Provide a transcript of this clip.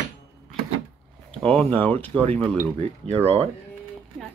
Oh no, it's got him a little bit. You're right. No.